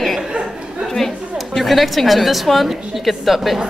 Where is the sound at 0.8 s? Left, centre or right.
Centre.